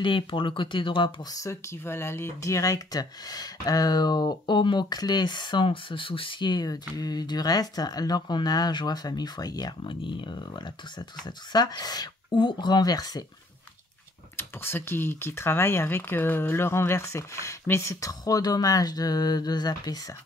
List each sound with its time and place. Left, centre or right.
0.0 s speech: left
1.3 s speech: left
14.3 s speech: left